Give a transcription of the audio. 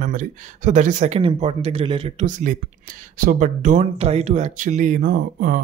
Memory. So that is second important thing related to sleep. So but don't try to actually